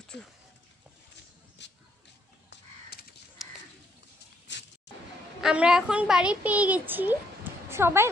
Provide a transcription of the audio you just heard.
আমরা এখন বাড়ি পেয়ে গেছি। সবাই।